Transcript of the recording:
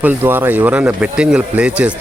ద్వారా ఎవరైనా బెట్టింగ్లు ప్లే చేస్తే.